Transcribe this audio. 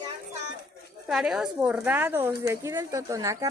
Pareos bordados de aquí del Totonaca.